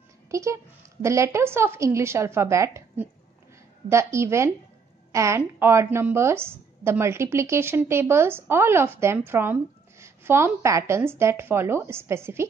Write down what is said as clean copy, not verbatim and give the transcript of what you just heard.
ठीक है। The letters of English alphabet, the even and odd numbers, the multiplication tables, all of them form patterns that follow specific.